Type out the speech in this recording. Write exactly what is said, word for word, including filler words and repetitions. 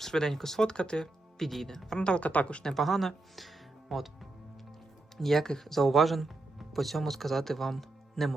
Швиденько сфоткати, підійде. Фронталка також непогана. От. Ніяких зауважень по цьому сказати вам не можу.